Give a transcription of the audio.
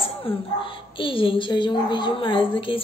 Semana. E, gente, hoje é um vídeo mais do que